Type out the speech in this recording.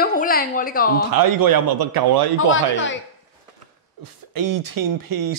好靚喎呢個。睇下呢個有冇得救啦？呢個好啊，呢係 18 piece。